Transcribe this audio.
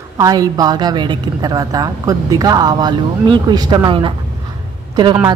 Oil బాగా వేడెక్కిన తర్వాత కొద్దిగా ఆవాలు, మీకు ఇష్టమైన తిరగమాత.